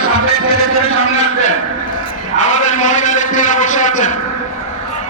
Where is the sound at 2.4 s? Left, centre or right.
Centre.